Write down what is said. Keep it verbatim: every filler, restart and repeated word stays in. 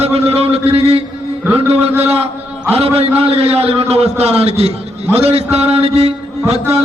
పదకొండు రౌండ్లు తిరిగి రెండు వందల అరవై నాలుగు వేయాలి రెండవ స్థానానికి. మొదటి స్థానానికి పద్నాలుగు.